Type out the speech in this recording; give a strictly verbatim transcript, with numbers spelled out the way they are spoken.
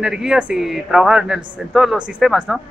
Energías y trabajar en, el, en todos los sistemas, ¿no?